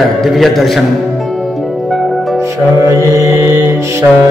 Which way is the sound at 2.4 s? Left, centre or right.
Right.